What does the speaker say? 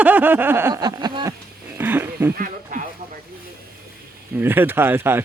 ถ่ายถ่าย